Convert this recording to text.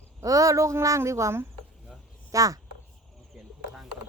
เออลูกข้างล่างดีกว่ามั้ง จ้า เปลี่ยนทิศทางก่อน